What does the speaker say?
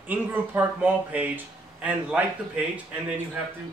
Ingram Park Mall page and like the page, and then you have to